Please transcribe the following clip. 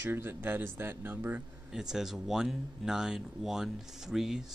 Sure that that is that number. It says 1913.